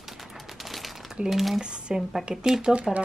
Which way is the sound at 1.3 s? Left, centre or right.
Centre.